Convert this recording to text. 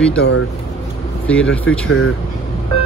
Reader, the future.